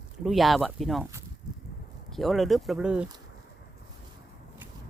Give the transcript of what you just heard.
ดูยาวอะพี่น้อง เขียวระดึบระลือ